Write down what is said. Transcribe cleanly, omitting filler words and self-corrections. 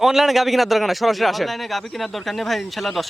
অনলাইনে গাভি কেনার দরকার না, সরাসরি আসেন। অনলাইনে গাভি কেনার দরকার নেই ভাই, ইনশাল্লাহ। দর্শক।